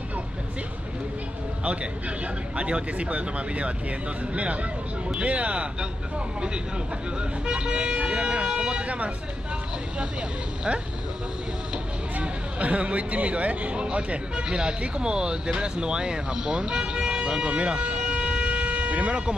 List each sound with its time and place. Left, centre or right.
1.6 s speech: right
11.7 s speech: right